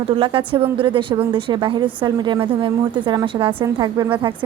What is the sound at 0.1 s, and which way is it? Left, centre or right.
A woman's voice, right.